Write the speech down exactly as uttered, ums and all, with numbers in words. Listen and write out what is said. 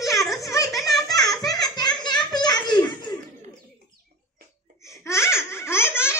રસોઈ બનાવતા હશે ને તેમને આપી આવીશ. હા, હવે મારે.